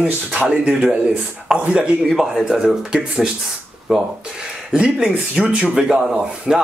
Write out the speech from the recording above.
Total individuell ist. Auch wieder gegenüber halt, also gibt's nichts. Ja. Lieblings YouTube Veganer. Ja.